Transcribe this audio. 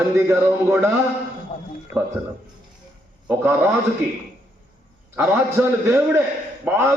మంది గర్వం కూడా పతనం. ఒక రాజుకి ఆ రాజ్యాన్ని దేవుడే బాగా.